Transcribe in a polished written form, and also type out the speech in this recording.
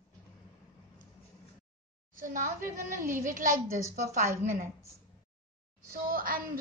So now we're gonna leave it like this for 5 minutes. So I'm